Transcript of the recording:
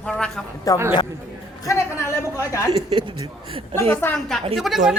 พระรักครับ จำยาก ขนาดขนาดเลยพวกอาจ๋ารย์ แล้วก็สร้างกะ อันนี้ เดี๋ยวก่อน เ